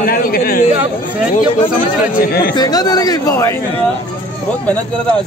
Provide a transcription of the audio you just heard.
शहर के समझना चाहिए। बहुत मेहनत कर रहा था।